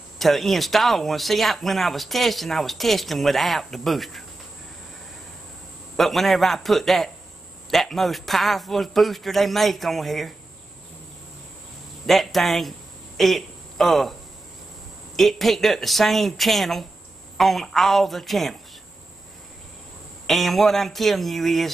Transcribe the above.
To install one, see, when I was testing without the booster. But whenever I put that most powerful booster they make on here, that thing, it picked up the same channel on all the channels. And what I'm telling you is,